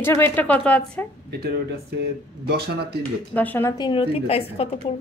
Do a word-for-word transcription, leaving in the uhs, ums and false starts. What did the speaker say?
এটার ওয়েটটা কত আছে? এটার ওয়েট আছে দশ আনা তিন রতি। দশ আনা তিন রতি। প্রাইস কত পড়বে?